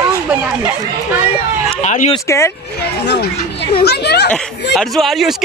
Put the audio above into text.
Are you scared? No. Arzu, are you scared?